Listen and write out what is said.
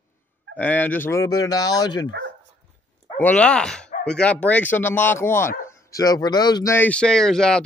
And just a little bit of knowledge, and voila, we got brakes on the Mach1. So for those naysayers out